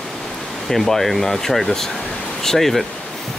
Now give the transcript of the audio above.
Came by and tried to save it.